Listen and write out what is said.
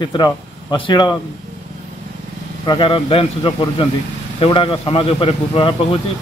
ଚିତ୍ର, ଅଶ୍ଳୀଳ ପ୍ରକାର ଡ୍ୟାନ୍ସ ଯେଉଁ କରୁଛନ୍ତି, ସେଗୁଡ଼ାକ ସମାଜ ଉପରେ କୁପ୍ରଭାବ ପକାଉଛି।